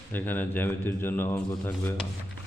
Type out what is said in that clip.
এখানে জ্যামিতির জন্য অঙ্ক থাকবে।